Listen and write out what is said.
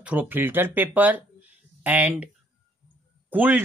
Through filter paper and cool.